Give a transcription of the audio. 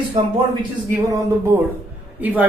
This compound which is given on the board, if I